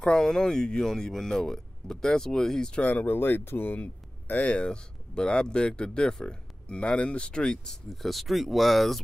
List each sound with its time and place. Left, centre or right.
0.0 s speech: centre
2.8 s speech: left
3.8 s speech: left; by 7.8 s centre
7.9 s speech: centre